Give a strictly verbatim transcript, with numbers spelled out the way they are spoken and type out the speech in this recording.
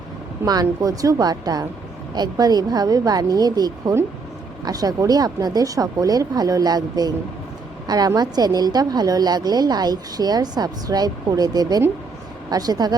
মানকচু বাটা। একবার এভাবে বানিয়ে দেখুন, আশা করি আপনাদের সকলের ভালো লাগবে। আর আমার চ্যানেলটা ভালো লাগলে like, share, subscribe করে দেবেন। পাশে থাকা।